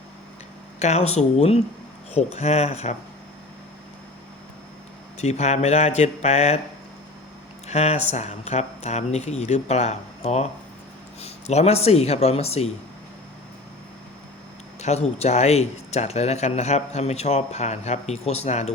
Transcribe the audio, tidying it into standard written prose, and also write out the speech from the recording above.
90 65 ครับ ที่ผ่านไม่ได้ 78 53 ครับ ตามนี้คืออีกหรือเปล่าเนาะ100มา4ครับ100มา4ถ้าถูกใจจัดเลยแล้วกันนะครับ ถ้าไม่ชอบผ่านครับ มีโฆษณาดู